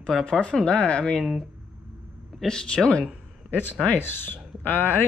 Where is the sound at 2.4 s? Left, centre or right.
Centre.